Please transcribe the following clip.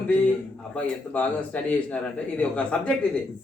అబ్బాయి ఎంత బాగా స్టడీ చేసినారంటే ఇది ఒక సబ్జెక్ట్ ఇది.